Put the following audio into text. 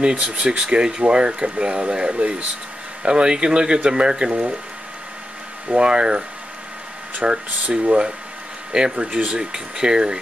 Need some 6 gauge wire coming out of there at least. I don't know, you can look at the American wire chart to see what amperages it can carry.